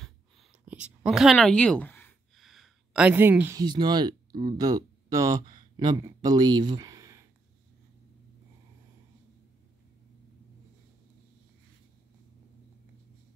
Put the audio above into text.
What kind are you? I think he's not the not believe.